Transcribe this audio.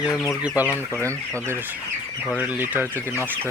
মুরগি পালন করেন তাদের ঘরের লিটার যদি নষ্ট।